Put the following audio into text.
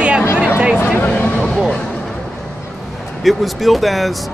See how good it tasted. It was billed as